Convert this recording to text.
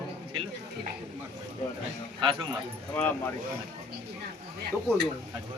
છેલ્લું? હા, શું માં? તમારા મારી શું કહું છું?